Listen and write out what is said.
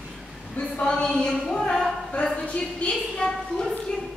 В исполнении хора прозвучит песня тульских.